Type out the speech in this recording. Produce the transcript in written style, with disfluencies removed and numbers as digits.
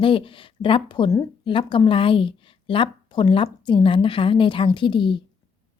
ได้รับผลรับกำไร รับผลลัพธ์สิ่งนั้นนะคะ ในทางที่ดี